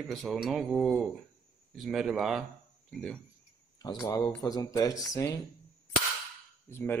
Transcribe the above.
Pessoal, eu não vou esmerilar, entendeu? As válvulas, eu vou fazer um teste sem esmerilar.